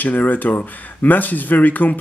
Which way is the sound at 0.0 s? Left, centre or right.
Left.